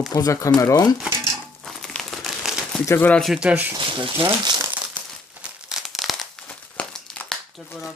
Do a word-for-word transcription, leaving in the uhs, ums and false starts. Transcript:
Poza kamerą. I tego raczej też, czekajcie. Tego raczej.